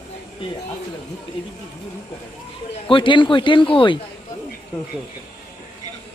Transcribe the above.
কই ট্রেন, কই ট্রেন কই?